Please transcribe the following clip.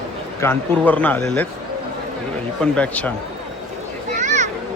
कानपूरवरनं आलेले आहेत. ही पण बॅग छान.